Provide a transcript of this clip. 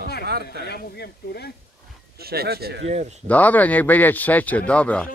Czwarte. A ja mówiłem które? Trzecie. Pierwsze. Dobra, niech będzie trzecie, dobra.